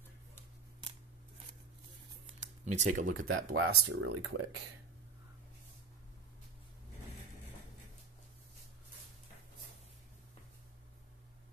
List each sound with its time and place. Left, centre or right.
2.6 s speech: right
3.2 s speech: right